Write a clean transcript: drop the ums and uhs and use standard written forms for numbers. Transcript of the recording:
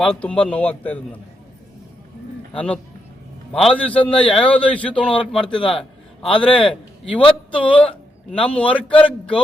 ಭಾಳ ತುಂಬ ನೋವಾಗ್ತಾ ಇದೆ ನನಗೆ. ನಾನು ಭಾಳ ದಿವಸದಿಂದ ಯಾವ್ಯಾವುದೋ ಇಶ್ಯೂ ತೊಗೊಂಡು ಹೋರಾಟ ಮಾಡ್ತಿದ್ದ. ಆದರೆ ಇವತ್ತು ನಮ್ಮ ವರ್ಕರ್.